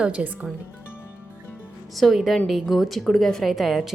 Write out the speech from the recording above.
Serve చేసుకోండి. So ఇదండి గోరుచిక్కుడుకాయ fry తయారు.